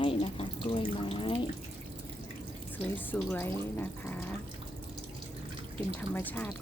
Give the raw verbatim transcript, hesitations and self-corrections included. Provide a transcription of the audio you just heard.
นะคะ กล้วยไม้ สวยๆนะคะ เป็นธรรมชาติ